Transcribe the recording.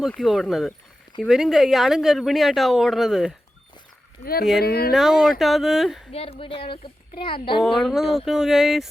പൊക്കി ഓടണത്. ഇവരും ഇയാളും ഗർഭിണിയായിട്ടാ ഓടണത്. എന്നാ ഓട്ടാത്? ഗർഭിണികൾക്ക് ഓടണ നോക്കുന്നു ഗൈസ്.